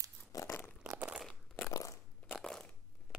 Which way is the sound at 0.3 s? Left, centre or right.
Left.